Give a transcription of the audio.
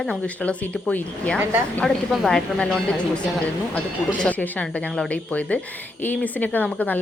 നമുക്ക് ഇഷ്ടമുള്ള സീറ്റ് പോയി ഇരിക്കുക. അവിടെ എത്തിയപ്പം വാട്ടർ മെലോണിന്റെ ജ്യൂസ് ഉണ്ടായിരുന്നു. അത് കുടിച്ചതിന് ശേഷമാണ് കേട്ടോ ഞങ്ങൾ അവിടെ പോയത്. ഈ മിസ്സിനൊക്കെ നമുക്ക് നല്ല